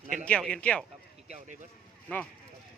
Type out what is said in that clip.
เอ็นแก้ว เอ็นแก้ว ครับ ขี้แก้วได้เบิด เนาะ